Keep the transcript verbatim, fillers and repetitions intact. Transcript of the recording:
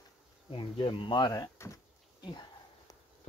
Un ghem mare.